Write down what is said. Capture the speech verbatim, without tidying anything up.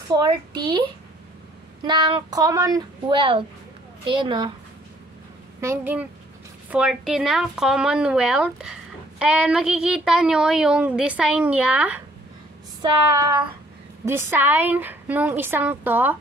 forty ng Commonwealth. Ayan o. nineteen forty ng Commonwealth. And makikita nyo yung design niya sa design nung isang to.